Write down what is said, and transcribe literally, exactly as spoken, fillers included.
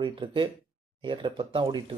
ஓடிட்டுருக்கு. ஏழரை பத்து தான் ஓடிட்டு.